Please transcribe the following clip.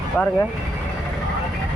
பாருங்கள்.